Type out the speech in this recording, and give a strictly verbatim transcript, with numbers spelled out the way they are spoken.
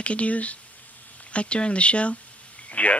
I could use? Like during the show? Yes.